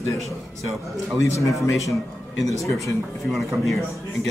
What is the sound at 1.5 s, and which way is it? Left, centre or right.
Speech, centre.